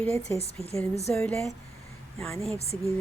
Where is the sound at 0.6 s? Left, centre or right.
Right.